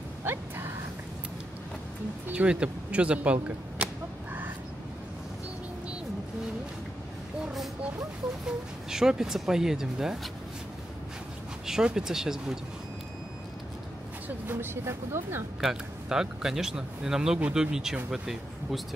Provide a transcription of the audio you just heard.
Вот так. Чё это? Чё за палка? Шопиться поедем, да? Шопиться сейчас будем. Что ты думаешь, ей так удобно? Как? Так, конечно. И намного удобнее, чем в этой бусте.